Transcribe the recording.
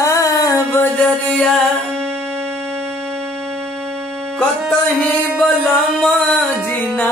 बजरिया कतही बलमा जीना।